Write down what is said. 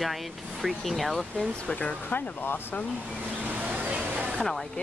Giant freaking elephants, which are kind of awesome. Kind of like it.